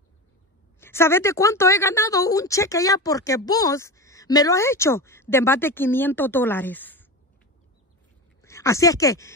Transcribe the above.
¿Sabes de cuánto he ganado un cheque ya? Porque vos me lo has hecho de más de $500. Así es que